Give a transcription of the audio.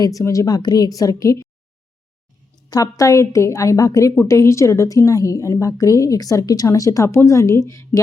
म्हणजे भाकरी एकसारखी थापता येते आणि भाकरी कुठेही चिरडतही नाही. आणि भाकरी एकसारखी छान अशी थापून झाली.